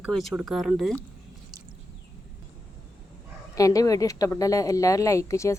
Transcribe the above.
വെച്ച് കൊടുക്കാറുണ്ട്. എന്റെ വീഡിയോ ഇഷ്ടപ്പെട്ടാൽ എല്ലാവരും ലൈക്ക് ചെയ്യുക.